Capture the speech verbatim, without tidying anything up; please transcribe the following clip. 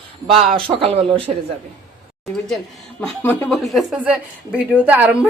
বা সকালবেলাও সেরে যাবে, বুঝছেন? মামনি বলতেছে যে ভিডিওতে আরম্ভ।